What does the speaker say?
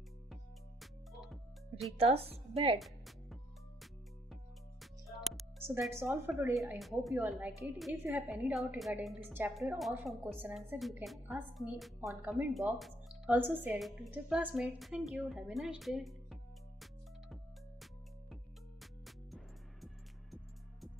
Rita's bed. So that's all for today. I hope you all like it. If you have any doubt regarding this chapter or from question answer, you can ask me on comment box. Also share it with your classmate. Thank you. Have a nice day.